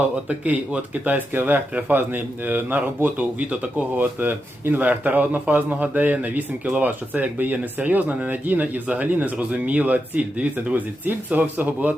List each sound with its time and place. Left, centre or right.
0.3 s a man's voice: right
3.9 s a man's voice: right